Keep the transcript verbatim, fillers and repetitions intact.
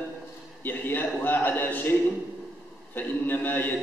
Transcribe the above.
إحياؤها على شيء فإنما.